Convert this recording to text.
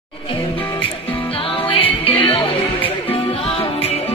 Along with you.